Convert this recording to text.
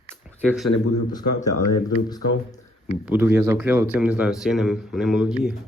Цих ще не буду випускати, але як буду випускав, буду в'язав крила, цим, не знаю, синим, вони молоді.